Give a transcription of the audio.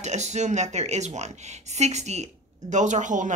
To assume that there is one. 60, those are whole numbers.